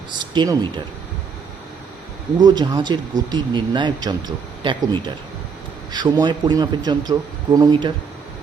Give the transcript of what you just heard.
স্টেনোমিটার। উড়োজাহাজের গতির নির্ণায়ক যন্ত্র ট্যাকোমিটার। সময় পরিমাপের যন্ত্র ক্রোনোমিটার।